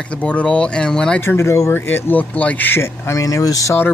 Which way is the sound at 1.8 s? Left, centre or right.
Left.